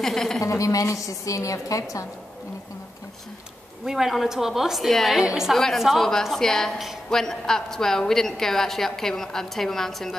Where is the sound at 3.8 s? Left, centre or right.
Centre.